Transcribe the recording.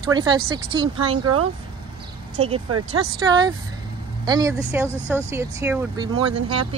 2516 Pine Grove. Take it for a test drive. Any of the sales associates here would be more than happy.